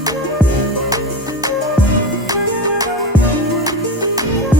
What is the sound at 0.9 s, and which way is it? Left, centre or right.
Music, right.